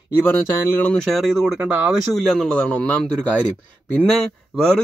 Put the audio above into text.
ഈ പറഞ്ഞ ചാനലുകളൊന്നും ഷെയർ ചെയ്ത് കൊടുക്കേണ്ട ആവശ്യമില്ല എന്നുള്ളതാണ് ഒന്നാമത്തെ ഒരു കാര്യം. പിന്നെ വേറൊരു